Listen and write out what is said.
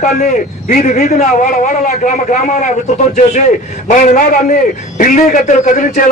వీధి వీధిన, వాడ వాడలా, గ్రామ గ్రామాల విస్తృతం చేసి మన నినాదాన్ని ఢిల్లీ గద్దెలు కదిలించేలా.